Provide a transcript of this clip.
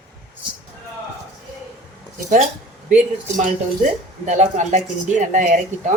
இப்போ beetroot malt வந்து இந்த அளவுக்கு நல்லா கிண்டி நல்லா இறக்கிட்டோம்.